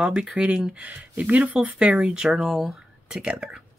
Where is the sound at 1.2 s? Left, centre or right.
Right.